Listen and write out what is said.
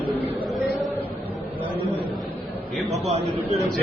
ఏం?